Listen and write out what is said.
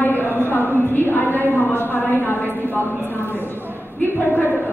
Մշակույթի, այլ նաև համաշխարհային արվեստի պատմության մեջ։ Մի փոքր։